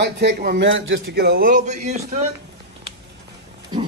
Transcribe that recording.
Might take them a minute just to get a little bit used to it.